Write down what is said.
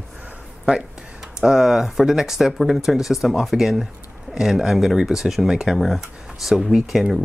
All right, for the next step, we're going to turn the system off again, and I'm going to reposition my camera so we can